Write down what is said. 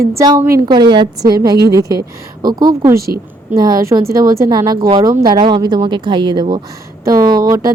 Chowmein করে যাচ্ছে Maggi দেখে, ও খুব খুশি। সঞ্চিতা বলছে না না গরম, দাঁড়াও আমি তোমাকে খাইয়ে দেবো। তো ওটা।